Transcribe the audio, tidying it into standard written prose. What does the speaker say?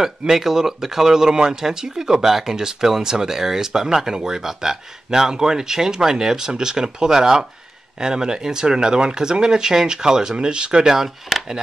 Make the color a little more intense, you could go back and just fill in some of the areas, but I'm not going to worry about that. Now I'm going to change my nib, so I'm just going to pull that out and I'm going to insert another one because I'm going to change colors. I'm going to just go down and